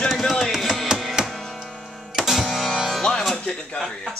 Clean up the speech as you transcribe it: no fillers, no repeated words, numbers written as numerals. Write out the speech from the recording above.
Jack Billy! Live on Kickin' Country.